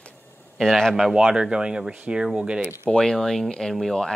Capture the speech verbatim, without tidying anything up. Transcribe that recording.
And then I have my water going over here. We'll get it boiling and we will